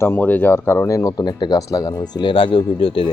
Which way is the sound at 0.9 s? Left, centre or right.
Left.